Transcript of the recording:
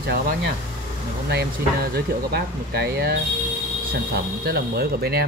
Chào các bác nha. Hôm nay em xin giới thiệu các bác một cái sản phẩm rất là mới của bên em.